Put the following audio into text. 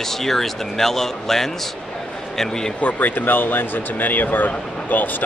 This year is the Mella lens, and we incorporate the Mella lens into many of our golf